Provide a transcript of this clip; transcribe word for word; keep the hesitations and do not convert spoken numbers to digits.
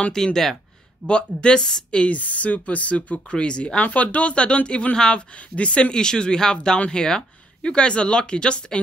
Something there. But this is super, super crazy. And for those that don't even have the same issues we have down here, you guys are lucky. Just.